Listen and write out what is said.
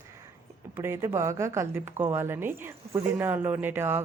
ఇప్పుడైతే బాగా కలిదిప్పుకోవాలని పుదీనాలో.